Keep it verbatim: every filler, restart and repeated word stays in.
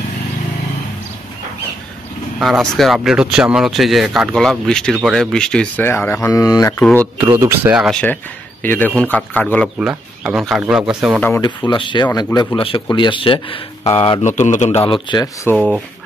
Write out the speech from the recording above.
আর আজকের আপডেট হচ্ছে আমার হচ্ছে যে কাঠগোলাপ বৃষ্টির পরে বৃষ্টি হচ্ছে, আর এখন একটু রোদ রোদ উঠছে আকাশে। এই যে দেখুন কাঠ কাঠগোলাপগুলা, এবং কাঠগোলাপ গাছে মোটামুটি ফুল আসছে, অনেকগুলো ফুল আসছে, কলি আসছে, আর নতুন নতুন ডাল হচ্ছে। সো।